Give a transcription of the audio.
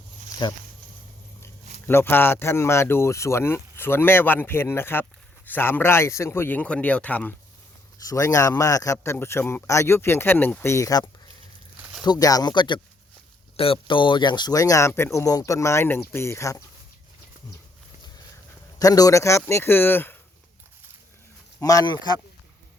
ครับ เราพาท่านมาดูสวนแม่วันเพ็ญนะครับ3 ไร่ซึ่งผู้หญิงคนเดียวทำสวยงามมากครับท่านผู้ชมอายุเพียงแค่1 ปีครับ ทุกอย่างมันก็จะเติบโตอย่างสวยงามเป็นอุโมงค์ต้นไม้1 ปีครับ ท่านดูนะครับนี่คือมันครับ